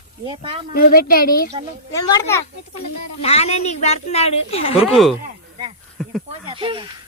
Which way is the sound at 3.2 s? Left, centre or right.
Left.